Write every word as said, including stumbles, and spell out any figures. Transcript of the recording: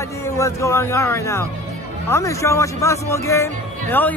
Idea what's going on right now. I'm just trying to watch a basketball game, and all.